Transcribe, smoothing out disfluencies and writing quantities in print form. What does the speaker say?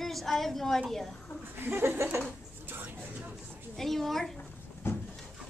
I have no idea. Any more?